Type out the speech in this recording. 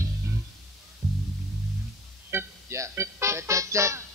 Yeah.